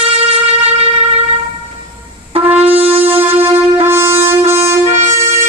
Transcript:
(no speech)